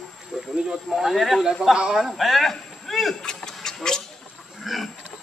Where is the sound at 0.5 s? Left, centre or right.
Centre.